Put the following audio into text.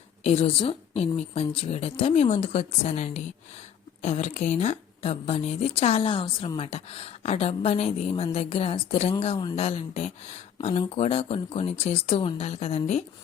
ఈరోజు నేను మీకు మంచి వీడియోతో మీ ముందుకు వచ్చానండి. ఎవరికైనా డబ్బు అనేది చాలా అవసరం అన్నమాట. ఆ డబ్బు అనేది మన దగ్గర స్థిరంగా ఉండాలంటే మనం కూడా కొన్ని కొన్ని చేస్తూ ఉండాలి కదండి.